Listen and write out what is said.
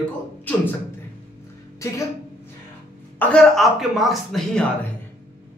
को चुन सकते हैं। ठीक है, अगर आपके मार्क्स नहीं आ रहे हैं।